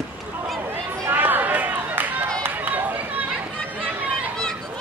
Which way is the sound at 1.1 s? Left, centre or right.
Right.